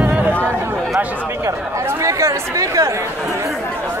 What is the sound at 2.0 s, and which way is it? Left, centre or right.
Speech, right.